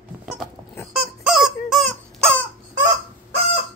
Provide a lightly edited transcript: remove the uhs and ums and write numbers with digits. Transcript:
(no speech)